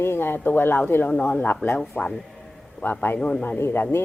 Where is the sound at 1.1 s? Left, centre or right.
Left.